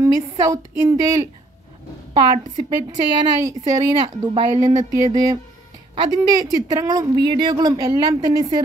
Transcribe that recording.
Miss south ഇന്ത്യയിൽ participate ചെയ്യാനായി Serena ദുബായിൽ നിന്നെത്തിയത്. അതിന്റെ ചിത്രങ്ങളും വീഡിയോകളും എല്ലാം തന്നെ.